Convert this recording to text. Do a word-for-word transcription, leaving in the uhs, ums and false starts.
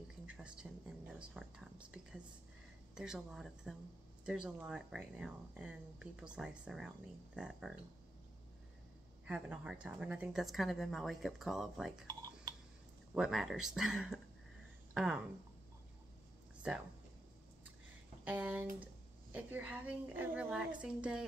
You can trust him in those hard times, because there's a lot of them. There's a lot right now in people's lives around me that are having a hard time. And I think that's kind of been my wake-up call of like, what matters. um, so, and if you're having a relaxing day,